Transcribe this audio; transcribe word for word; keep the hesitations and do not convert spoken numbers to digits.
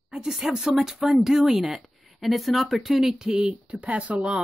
I just have so much fun doing it, and it's an opportunity to pass along.